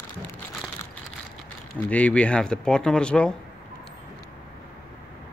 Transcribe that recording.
And there we have the part number as well.